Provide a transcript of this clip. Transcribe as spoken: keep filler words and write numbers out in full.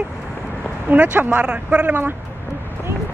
Una chamarra. Córrele, mamá.